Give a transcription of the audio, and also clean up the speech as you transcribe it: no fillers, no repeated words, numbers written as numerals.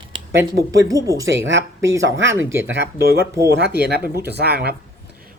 เป็นผู้ปลูกเสกนะครับ ปี 2517 นะครับ โดยวัดโพท่าเตียนนะเป็นผู้จัดสร้างนะครับ